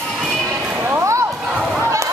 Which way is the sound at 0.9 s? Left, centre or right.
Right.